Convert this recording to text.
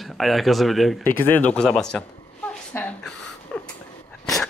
Alakası bile yok. 8'e 9'a basacaksın. Bak sen.